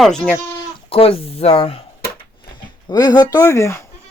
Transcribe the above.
Справжня коза. Ви готові?